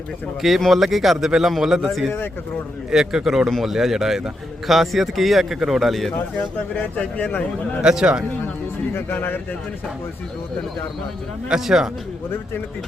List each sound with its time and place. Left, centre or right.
0.4 s a man's voice: centre
2.9 s a man's voice: centre
7.0 s a man's voice: left
7.8 s speech: centre
9.0 s speech: left
11.4 s speech: centre